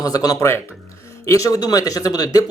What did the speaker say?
Законопроекту. І якщо ви думаєте, що це будуть